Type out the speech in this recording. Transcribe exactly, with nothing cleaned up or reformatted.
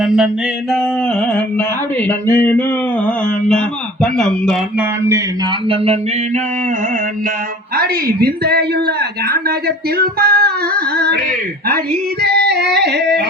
நன்னே நானா. அப்படி. நன்னே நானா. ஆமா. தன்னம் தான் நானே நான் நன்னே நானா. அடி விந்தையுள்ள கானகத்தில் மானே அடிதே.